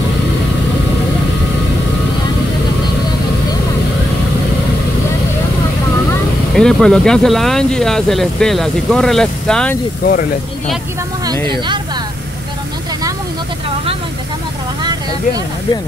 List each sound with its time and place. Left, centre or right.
6.5 s speech: centre
14.8 s vehicle: centre